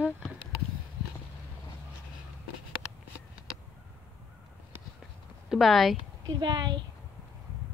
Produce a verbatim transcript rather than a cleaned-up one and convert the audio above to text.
Goodbye. Goodbye.